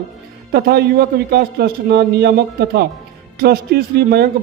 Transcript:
તથા યુવક વિકાસ ટ્રસ્ટના નિયામક તથા ટ્રસ્ટી શ્રી મયંક.